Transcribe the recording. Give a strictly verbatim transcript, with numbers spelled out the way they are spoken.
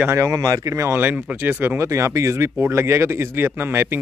यहाँ जाऊँगा मार्केट में ऑनलाइन परचेस करूँगा तो यहाँ पे U S B port लग जाएगा, तो इसलिए अपना मैपिंग।